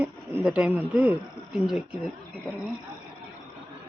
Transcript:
இந்த டைம் வந்து பிஞ்சு வைக்குது. பாருங்கள்.